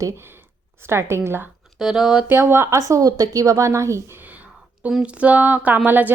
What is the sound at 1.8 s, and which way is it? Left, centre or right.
Speech, centre.